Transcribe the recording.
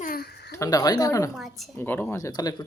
ঠান্ডা হয় না এখনো? গরম আছে। গরম আছে, তাহলে একটু।